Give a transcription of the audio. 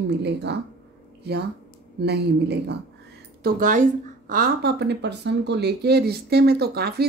मिलेगा या नहीं मिलेगा। तो गाइज, आप अपने पर्सन को लेके रिश्ते में तो काफ़ी